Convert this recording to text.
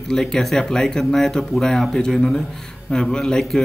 Like कैसे apply करना है, तो पूरा यहाँ पे जो इन्होंने लाइक।